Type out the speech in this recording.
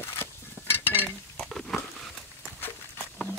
Yan.